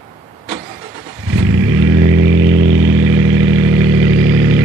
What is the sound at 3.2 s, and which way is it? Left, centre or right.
Vehicle, centre.